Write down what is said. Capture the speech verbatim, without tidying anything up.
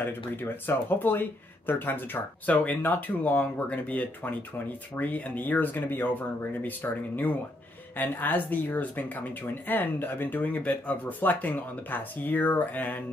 To redo it. So hopefully, third time's a charm. So in not too long, we're gonna be at twenty twenty-three and the year is gonna be over and we're gonna be starting a new one. And as the year has been coming to an end, I've been doing a bit of reflecting on the past year and